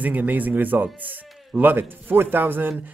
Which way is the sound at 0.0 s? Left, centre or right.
Right.